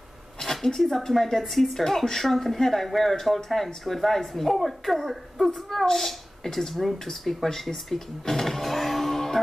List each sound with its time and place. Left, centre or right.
0.4 s speech: centre